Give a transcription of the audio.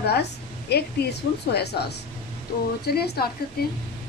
रस, 1 teaspoon soya sauce. तो चलिए स्टार्ट करते हैं।